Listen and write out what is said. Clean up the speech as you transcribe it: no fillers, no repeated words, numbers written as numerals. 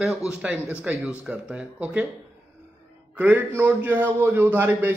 हैं उस टाइम इसका यूज करते हैं। Okay, credit note जो है वो जो उधारी बेच।